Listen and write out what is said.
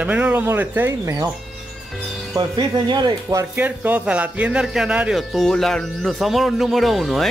Menos lo molestéis, mejor. Pues sí, señores, cualquier cosa, la tienda El Canario, somos los número uno, ¿eh?